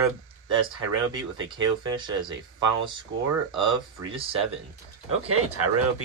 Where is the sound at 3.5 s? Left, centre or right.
Centre.